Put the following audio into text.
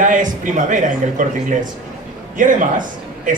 Ya es primavera en El Corte Inglés. Y además,